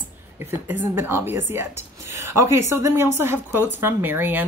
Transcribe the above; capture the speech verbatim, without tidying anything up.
If it hasn't been obvious yet. Okay, so then we also have quotes from Marianne.